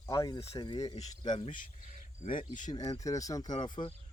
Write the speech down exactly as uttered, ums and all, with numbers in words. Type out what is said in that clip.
Aynı seviyeye eşitlenmiş ve işin enteresan tarafı.